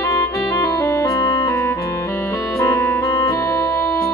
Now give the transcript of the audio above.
(no speech)